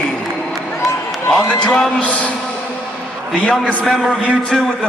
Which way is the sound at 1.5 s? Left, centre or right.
Left.